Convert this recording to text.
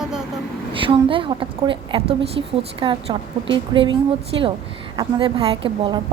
সন্ধ্যায় হঠাৎ করে এত বেশি ফুচকা আর চটপটির ক্রেভিং হচ্ছিল, আপনাদের ভাইয়াকে বলার পর।